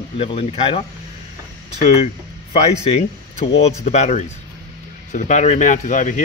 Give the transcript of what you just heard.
Level indicator to facing towards the batteries. So the battery mount is over here.